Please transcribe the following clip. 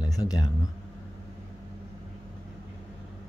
อะไรสักอย่างเนาะ